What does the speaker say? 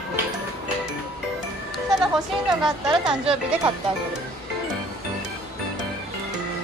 ただ欲しいのがあったら誕生日で買ってあげる。